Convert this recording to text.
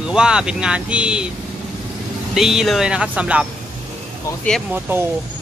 ถือว่าเป็นงานที่ ดีเลยนะครับสำหรับ ของ CF Moto.